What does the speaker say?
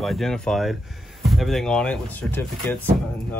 Identified everything on it with certificates and